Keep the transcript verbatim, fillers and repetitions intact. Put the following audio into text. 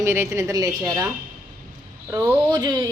మీరైతే నిద్ర లేచారా? రోజు.